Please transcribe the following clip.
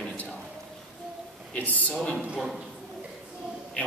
Going to tell. It's so important. And